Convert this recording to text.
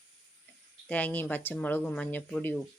തേങ്ങയും പച്ചമുളകും മഞ്ഞൾപ്പൊടിയും.